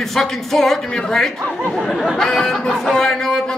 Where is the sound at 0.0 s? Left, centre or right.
Centre.